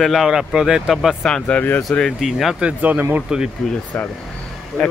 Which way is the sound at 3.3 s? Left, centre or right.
Centre.